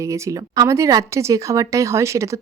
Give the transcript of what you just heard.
গেছিলো। আমাদের রাত্রে যে খাবারটাই হয় সেটা তো।